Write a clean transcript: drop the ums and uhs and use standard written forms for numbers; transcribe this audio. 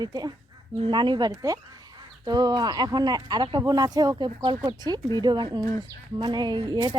নানির বাড়িতে। তো এখন আর একটা বোন আছে, ওকে কল করছি ভিডিও মানে এটা।